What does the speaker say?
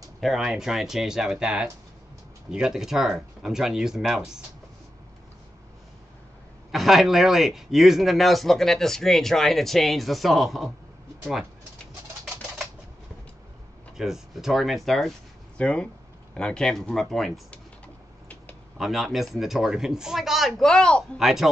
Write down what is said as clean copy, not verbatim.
Here I am trying to change that with that. You got the guitar. I'm trying to use the mouse. I'm literally using the mouse, looking at the screen, trying to change the song. Come on. Because the tournament starts soon, and I'm camping for my points. I'm not missing the tournament. Oh my god, girl! I told